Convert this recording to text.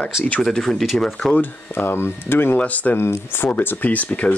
Each with a different DTMF code, doing less than 4 bits apiece because